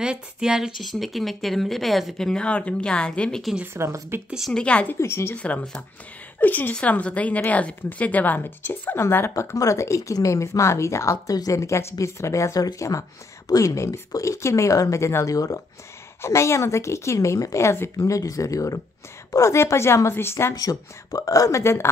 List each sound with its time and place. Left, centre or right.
0.0 s a woman's voice: centre
3.7 s a woman's voice: right
4.3 s a woman's voice: centre
4.6 s speech: centre
5.0 s a woman's voice: left
5.3 s a woman's voice: centre; by 15.6 s left
16.2 s a woman's voice: left
20.5 s speech: left